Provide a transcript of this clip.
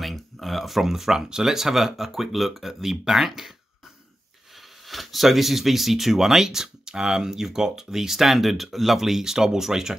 From the front. So let's have a quick look at the back. So this is VC218. You've got the standard lovely Star Wars Racetrack.